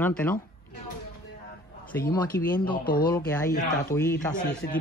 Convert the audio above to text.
¿No? Seguimos aquí viendo todo lo que hay, estatuitas y ese tipo.